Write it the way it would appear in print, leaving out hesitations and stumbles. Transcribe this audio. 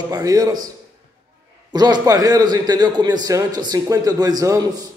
Parreiras. O Jorge Parreiras, entendeu, é comerciante há 52 anos.